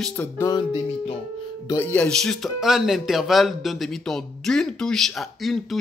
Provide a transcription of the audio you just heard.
Juste d'un demi-ton. Donc, il y a juste un intervalle d'un demi-ton, d'une touche à une touche.